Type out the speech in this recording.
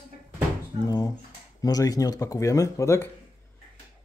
No, może ich nie odpakujemy, Władek?